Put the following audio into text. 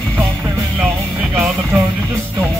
Not very long because I turned into stone.